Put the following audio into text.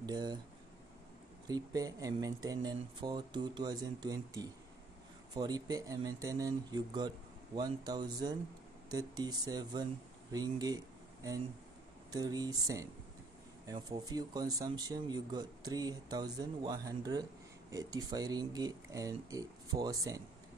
The repair and maintenance for 2020. For repair and maintenance, you got 1,037 ringgit and 30 cent. And for fuel consumption, you got 3,185 ringgit and 84 cent.